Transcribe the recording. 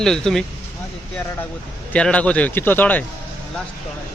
आणले होते तुम्ही? माझे 13 डाग होते. 13 टाक होते. किती तोडा आहे? लास्ट.